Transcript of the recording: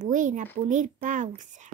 Buena, poner pausa.